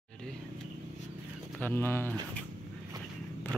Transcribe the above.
Jadi karena.